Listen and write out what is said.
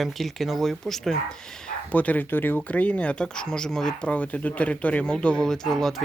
Тільки Новою поштою по території України, а також можемо відправити до території Молдови, Литви, Латвії.